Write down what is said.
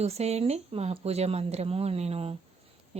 చూసేయండి మా పూజా మందిరము. నేను.